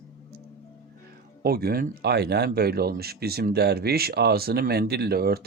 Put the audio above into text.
O gün aynen böyle olmuş. Bizim derviş ağzını mendille.